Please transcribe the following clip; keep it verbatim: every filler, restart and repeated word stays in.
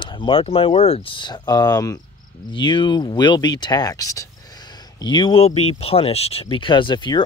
Mark my words, um, you will be taxed. You will be punished, because if you're